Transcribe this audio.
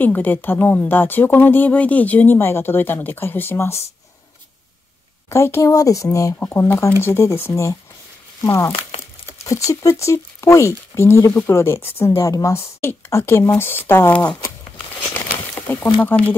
ピングで頼んだ中古の DVD12 枚が届いたので開封します。外見はですね、こんな感じでですね、まあ、プチプチっぽいビニール袋で包んであります。はい、開けました。はい、こんな感じ。